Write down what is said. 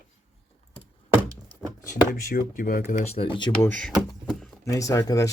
İçinde bir şey yok gibi arkadaşlar. İçi boş. Neyse arkadaşlar.